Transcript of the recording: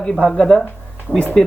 ಭಾಗದ ವಿಸ್ತೀರ್ಣ.